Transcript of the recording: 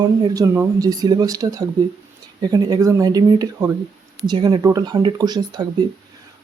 এর জন্য যে সিলেবাসটা থাকবে, এখানে এক্সাম 90 মিনিটের হবে, যেখানে টোটাল 100 কোশ্চেন্স থাকবে।